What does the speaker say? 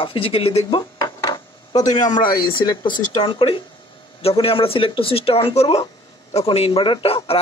Physically দেখব। প্রথমে আমরা এই সিলেক্টর সুইচটা অন করি। যখনই আমরা সিলেক্টর সুইচটা অন করব তখন ইনভার্টারটা।